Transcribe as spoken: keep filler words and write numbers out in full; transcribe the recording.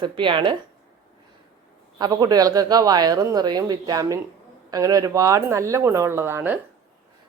റെസിപ്പിയാണ്. അപ്പോൾ കുട്ടികൾക്കൊക്കെ വയറും നിറയും, വിറ്റാമിൻ, അങ്ങനെ ഒരുപാട് നല്ല ഗുണമുള്ളതാണ്.